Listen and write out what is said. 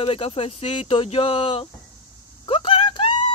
Beber cafecito yo. ¡Cocorocó!